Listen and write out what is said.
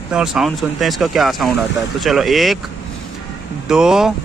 और साउंड सुनते हैं इसका क्या साउंड आता है। तो चलो 1 2।